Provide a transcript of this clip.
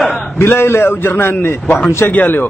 Bilayle u jarnaanne wax xun sheeg yaaliyo.